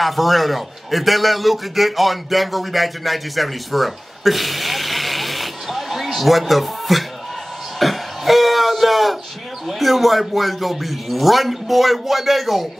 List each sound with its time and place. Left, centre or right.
0.0 s a man's voice: centre
7.8 s throat clearing: centre
9.7 s speech: centre